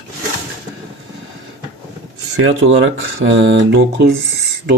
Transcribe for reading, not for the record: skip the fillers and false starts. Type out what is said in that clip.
Fiyat olarak 9.